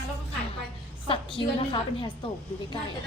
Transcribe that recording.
สักคิ้วนะคะ เป็น hair stroke ดูใกล้ๆ